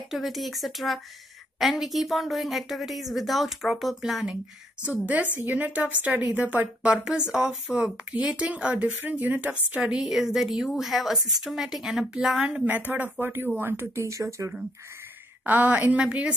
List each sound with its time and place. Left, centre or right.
0.1 s a woman's voice: centre
5.0 s a woman's voice: centre; by 14.5 s right
15.4 s a woman's voice: right